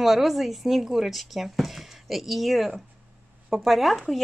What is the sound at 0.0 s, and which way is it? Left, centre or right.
Speech, centre.